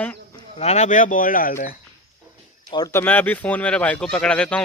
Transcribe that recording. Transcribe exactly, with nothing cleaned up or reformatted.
राणा भैया बॉल डाल रहे हैं और तो मैं अभी फ़ोन मेरे भाई को पकड़ा देता हूँ।